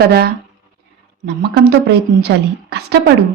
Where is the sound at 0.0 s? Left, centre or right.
Right.